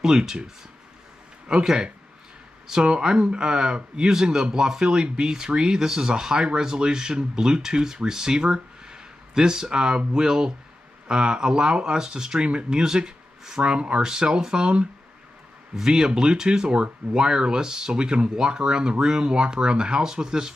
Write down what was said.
Bluetooth. Okay, so I'm using the Blafili B3. This is a high-resolution Bluetooth receiver. This will allow us to stream music from our cell phone via Bluetooth or wireless, so we can walk around the room, walk around the house with this.